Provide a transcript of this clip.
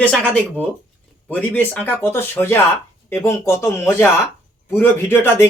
পরিবেশ আঁকা দেখব। পরিবেশ আঁকা কত সোজা এবং কত মজা, পুরো ভিডিওটা।